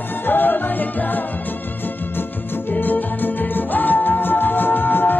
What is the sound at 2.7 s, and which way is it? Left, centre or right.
Music, left.